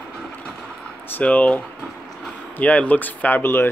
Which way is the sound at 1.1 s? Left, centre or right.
Centre.